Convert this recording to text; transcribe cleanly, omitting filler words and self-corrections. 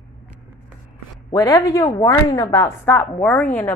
Whatever you're worrying about, stop worrying.